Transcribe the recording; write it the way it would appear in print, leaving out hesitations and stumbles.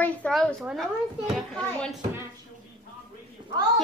Three throws, wasn't it? Yeah, and one smash.